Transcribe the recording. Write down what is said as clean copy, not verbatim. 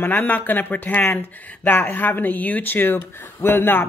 And I'm not going to pretend that having a YouTube will not